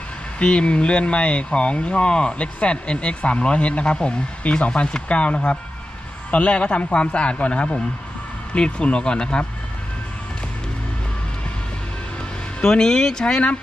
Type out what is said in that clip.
ฟิล์มเรือนใหม่ของยี่ห้อ Lexus NX 300H นะครับผมปี 2019 นะครับ ตอนแรกก็ทำความสะอาดก่อนนะครับผม รีดฝุ่นออกก่อนนะครับ ตัวนี้ใช้น้ำ